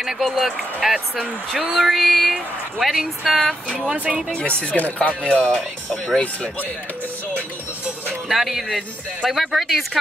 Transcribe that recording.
Gonna go look at some jewelry, wedding stuff. You want to say anything? Yes, she's gonna cop me a bracelet. Not even. Like, my birthday is coming.